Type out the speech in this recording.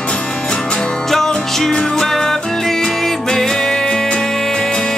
Don't you ever leave me.